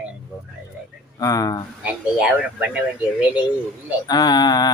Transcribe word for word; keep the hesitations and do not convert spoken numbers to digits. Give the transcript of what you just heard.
எனக்கு ஒன்றும் இல்லை. ஆ. நான் இந்த வியாபாரம் பண்ண வேண்டிய வேலையே இல்லை. ஆ ஆ.